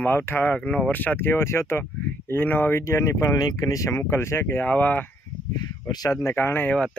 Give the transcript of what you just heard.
માવઠાનો વરસાદ કેવો થયો હતો એનો વિડીયોની પણ લિંક નીચે મોકલ છે કે આવા વરસાદને કારણે એવા.